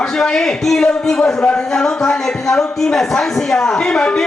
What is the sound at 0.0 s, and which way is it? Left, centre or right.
Speech, centre.